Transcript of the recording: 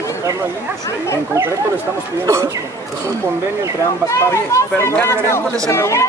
En concreto le estamos pidiendo esto. Es un convenio entre ambas partes. Pero cada miércoles se reúnen.